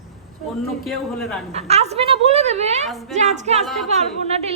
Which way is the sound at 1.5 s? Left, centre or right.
Right.